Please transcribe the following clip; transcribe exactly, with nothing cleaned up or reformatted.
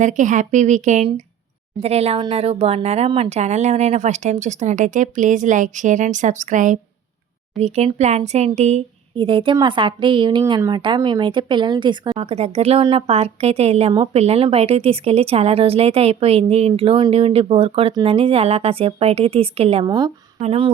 అందరికీ happy weekend. అందరు ఎలా ఉన్నారు? బాగున్నారా? మన ఛానల్ ఎవరైనా ఫస్ట్ టైం చూస్తున్నట్టయితే please like, share and subscribe. Weekend plans ఏంటి? ఇదైతే మా సాటర్డే ఈవినింగ్ అనమాట. మేమైతే పిల్లల్ని తీసుకొని మాకు దగ్గరలో ఉన్న పార్క్ అయితే వెళ్ళాము. పిల్లల్ని బయటకు తీసుకెళ్ళి చాలా రోజులైతే అయిపోయింది. ఇంట్లో ఉండి ఉండి బోర్ కొడుతుందని అలా కాసేపు బయటకు తీసుకెళ్ళాము. మనం.